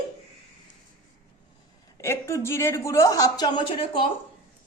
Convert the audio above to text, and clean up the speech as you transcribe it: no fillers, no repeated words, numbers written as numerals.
একটু জিরের গুঁড়ো হাফ চামচের কম।